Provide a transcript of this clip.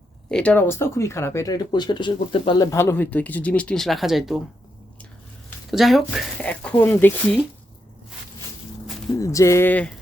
এটার অবস্থা খুবই খারাপ, এটা একটু পরিষ্কার টরিষ্কার করতে পারলে ভালো হইতো, কিছু জিনিস টিনিস রাখা যাইতো। তো যাই হোক, এখন দেখি যে।